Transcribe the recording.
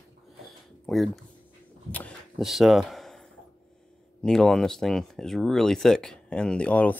Weird. This needle on this thing is really thick, and the auto